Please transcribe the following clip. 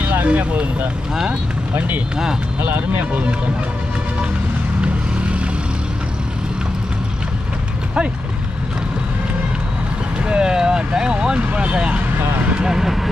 நல்லா அருமையாக போகுதுங்க சார். வண்டி நல்லா அருமையாக போகுதுங்க சார். ஹை, இது டயம் ஓஞ்சி போன டயம்.